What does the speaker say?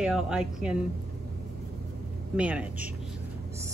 I can manage.